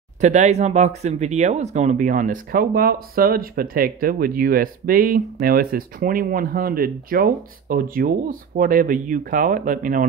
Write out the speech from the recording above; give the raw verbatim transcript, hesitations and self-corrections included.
Today's unboxing video is going to be on this Kobalt Surge Protector with U S B. Now this is twenty-one hundred jolts or joules, whatever you call it. Let me know in